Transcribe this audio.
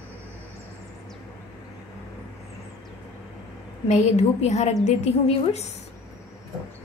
मैं ये धूप यहाँ रख देती हूँ व्यूअर्स।